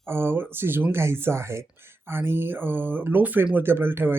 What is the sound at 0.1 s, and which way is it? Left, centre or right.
Speech, right.